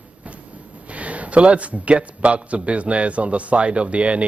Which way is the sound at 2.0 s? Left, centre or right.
Right.